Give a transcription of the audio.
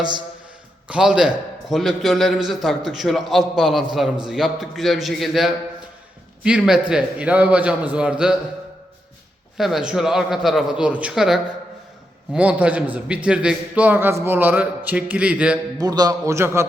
Kalde kolektörlerimizi taktık. Şöyle alt bağlantılarımızı yaptık güzel bir şekilde. 1 metre ilave bacamız vardı. Hemen şöyle arka tarafa doğru çıkarak montajımızı bitirdik. Doğalgaz boruları çekiliydi. Burada ocak.